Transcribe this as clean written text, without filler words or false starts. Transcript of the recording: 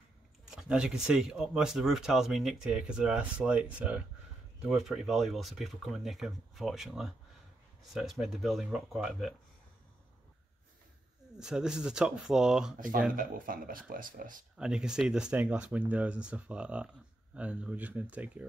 As you can see, most of the roof tiles have been nicked here because they're our slate, so they were pretty valuable, so people come and nick them, unfortunately. So it's made the building rot quite a bit. So this is the top floor again. We'll find the best place first. And you can see the stained glass windows and stuff like that. And we're just going to take it.